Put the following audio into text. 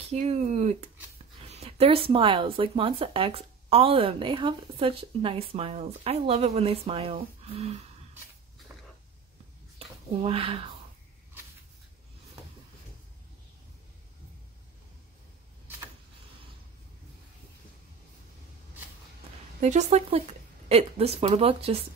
Cute. Their smiles, like Monsta X, all of them, they have such nice smiles. I love it when they smile. Wow. They just look like it. This photo book just